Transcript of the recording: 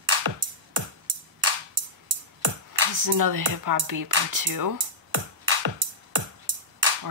This is another hip hop beat part 2.